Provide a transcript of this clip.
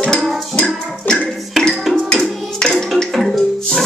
Watch out, it's Halloween.